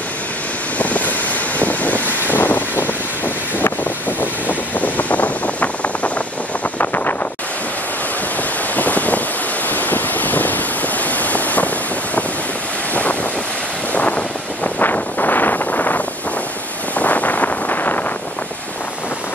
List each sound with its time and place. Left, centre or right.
0.7 s vehicle: left
3.8 s vehicle: left
6.8 s wind noise: left
8.7 s wind noise: left
9.7 s waves: left
12.9 s wind noise: left
17.0 s wind noise: left